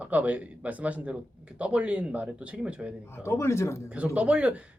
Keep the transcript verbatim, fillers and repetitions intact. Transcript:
아까 왜- 말씀하신 대로 이렇게 떠벌린 말에 또 책임을 져야 되니까. 아, 떠벌리질 않네요. 계속 떠벌려.